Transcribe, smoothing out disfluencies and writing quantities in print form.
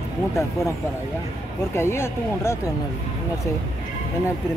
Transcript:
Juntas fueron para allá, porque allí estuvo un rato en el primer.